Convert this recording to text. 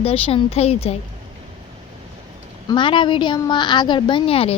દર્શન થઈ જાય. મારા વિડીયોમાં આગળ બન્યા રહે.